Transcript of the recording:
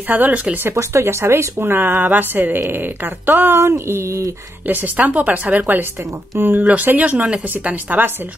A los que les he puesto, ya sabéis, una base de cartón y les estampo para saber cuáles tengo. Los sellos no necesitan esta base, los